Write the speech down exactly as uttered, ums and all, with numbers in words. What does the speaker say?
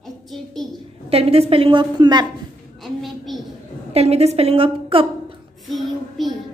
H A T. Tell me the spelling of map. M A P. Tell me the spelling of cup. C U P.